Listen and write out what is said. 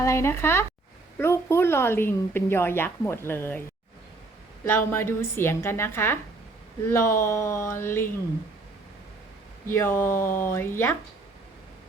อะไรนะคะ ลูกพูดลอลิงเป็นยอยักษ์หมดเลย เรามาดูเสียงกันนะคะ ลอลิง ยอยักษ์